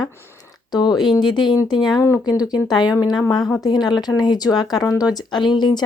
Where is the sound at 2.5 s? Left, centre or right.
Left.